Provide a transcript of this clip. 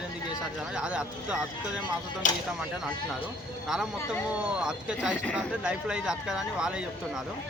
ఎందుకు చేశారు అని అది అతుకుతుందేమో ఆశతో చేసామంటే అని అంటున్నారు. నరం మొత్తము అతికే ఛాయిస్ అంటే లైఫ్లో ఇది అతకదని వాళ్ళే చెప్తున్నారు.